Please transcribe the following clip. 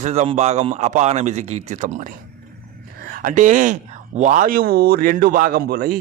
భాగం అపానమితి కీర్తితం అని. అంటే వాయువు రెండు భాగంబులై.